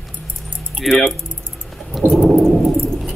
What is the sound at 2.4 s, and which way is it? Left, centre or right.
Keys jangling, centre.